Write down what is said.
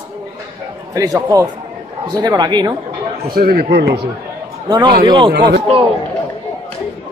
Félix Oscoz. Ese es de por aquí, ¿no? Pues es de mi pueblo, sí. No, digo Oscoz.